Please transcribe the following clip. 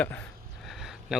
แล้ว